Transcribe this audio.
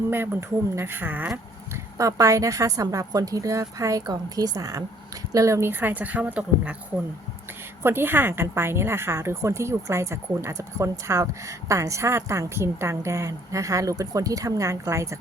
แม่บุญทุ่มนะคะ ต่อไปนะคะสำหรับคนที่เลือกไพ่กองที่ 3 เร็วๆนี้ใครจะเข้ามาตกหลุมรักคุณ คนที่ห่างกันไปนี่แหละค่ะ หรือคนที่อยู่ไกลจากคุณอาจจะเป็นคนชาวต่างชาติต่างถิ่นต่างแดนนะคะ หรือเป็นคนที่ทำงานไกลจาก